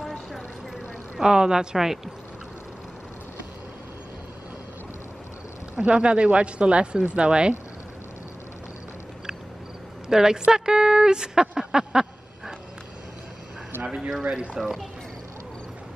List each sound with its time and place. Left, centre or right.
0.0 s vehicle: centre
1.1 s a woman's voice: centre
5.8 s speech: right
10.0 s a woman's voice: centre
14.3 s speech: right
14.6 s a woman's voice: centre